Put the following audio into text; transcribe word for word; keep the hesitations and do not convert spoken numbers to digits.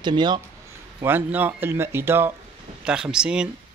ستمية، وعندنا المائدة تاع خمسين.